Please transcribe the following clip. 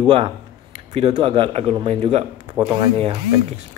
V2 itu agak lumayan juga potongannya ya, Pancake.